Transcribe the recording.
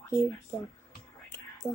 Topla.